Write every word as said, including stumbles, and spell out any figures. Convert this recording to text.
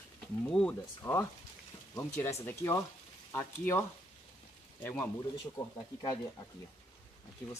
Mudas, ó. Vamos tirar essa daqui, ó. Aqui, ó. É uma muda, deixa eu cortar aqui, cadê? Aqui, ó. Aqui você.